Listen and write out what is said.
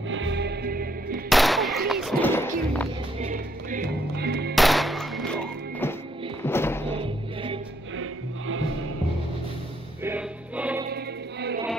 Oh, please don't kill me.